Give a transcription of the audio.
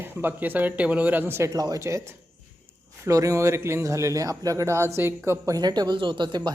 बाकी सगळे टेबल वगैरे अजून सेट लावायचे आहेत. फ्लोरिंग वगैरे क्लीन झालेले आहे. आपल्याकडं आज एक पहिल्या टेबल जो होता ते बाहेर.